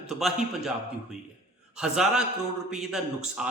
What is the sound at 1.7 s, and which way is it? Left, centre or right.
A man's voice, centre.